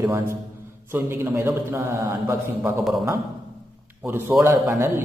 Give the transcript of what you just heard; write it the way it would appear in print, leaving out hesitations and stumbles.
Everyone. So இன்றைக்கி நம்ம எதை பற்றின அன்பாக்சிங் பார்க்க போகிறோம்னா, ஒரு சோலார் பேனல்.